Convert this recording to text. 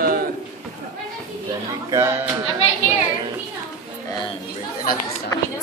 Danica. I'm right here. And Rich and at the.